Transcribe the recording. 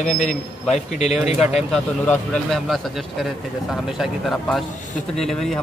में मेरी वाइफ की डिलीवरी का टाइम था तो नूर हॉस्पिटल में हम लोग सजेस्ट कर रहे थे, जैसा हमेशा की तरह 5 फिफ्थ डिलीवरी।